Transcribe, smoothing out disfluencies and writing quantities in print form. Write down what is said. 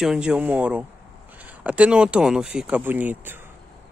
Onde eu moro. Até no outono fica bonito.